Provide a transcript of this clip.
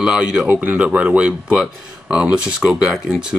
Allow you to open it up right away, but let's just go back into